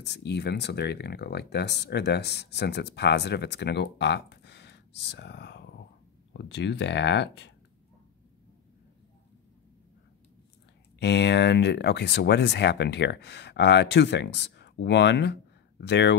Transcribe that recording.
It's even, so they're either going to go like this or this. Since it's positive, it's going to go up. So we'll do that. And, okay, so what has happened here? Two things. One, there